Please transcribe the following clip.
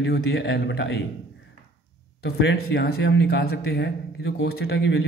होती है L बटा ए। तो फ्रेंड्स यहाँ से हम निकाल सकते हैं कि जो कोस थीटा की वैल्यू।